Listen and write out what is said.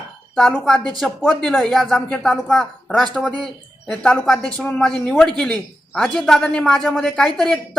तालुका अध्यक्ष पद दिलं. या जामखेड तालुका राष्ट्रवादी तालुका अध्यक्ष म्हणून माझी निवड केली. अजितदादांनी माझ्यामध्ये काहीतरी एक.